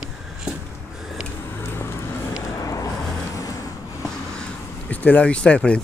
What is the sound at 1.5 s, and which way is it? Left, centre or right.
Vehicle, left.